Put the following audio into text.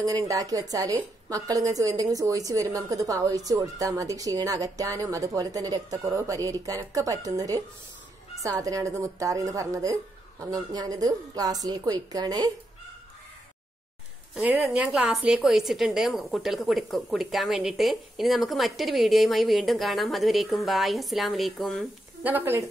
ഇങ്ങനെ ഉണ്ടാക്കി വെച്ചാൽ മക്കളിങ്ങനെ എന്തെങ്കിലും ചോദിച്ചു വരുമ്പോൾ നമുക്കത് ഒഴിച്ചു കൊടുത്താൽ മതി. ക്ഷീണം അകറ്റാനും അതുപോലെ തന്നെ രക്തക്കുറവ് പരിഹരിക്കാനൊക്കെ പറ്റുന്നൊരു സാധനമാണിത് മുത്താറി എന്ന് പറഞ്ഞത്. അപ്പം ഞാനിത് ക്ലാസ്സിലേക്ക് ഒഴിക്കുകയാണേ. അങ്ങനെ ഞാൻ ക്ലാസ്സിലേക്ക് ഒഴിച്ചിട്ടുണ്ട് കുട്ടികൾക്ക് കുടിക്കാൻ വേണ്ടിയിട്ട്. ഇനി നമുക്ക് മറ്റൊരു വീഡിയോയുമായി വീണ്ടും കാണാം. അതുവരേക്കും ബായ്. അസ്സലാമു അലൈക്കും. മക്കളെ.